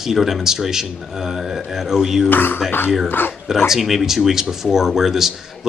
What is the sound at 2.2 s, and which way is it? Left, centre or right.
Speech, left.